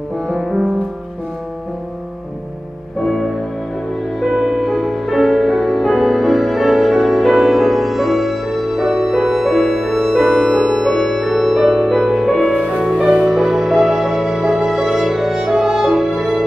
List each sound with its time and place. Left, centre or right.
0.3 s music: centre
3.0 s music: centre
12.5 s music: right; by 16.4 s centre